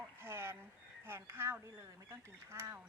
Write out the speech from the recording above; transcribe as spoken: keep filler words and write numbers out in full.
แทนแทนข้าวได้เลย ไม่ต้องกินข้าว